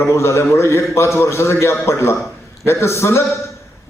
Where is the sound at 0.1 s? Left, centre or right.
Left.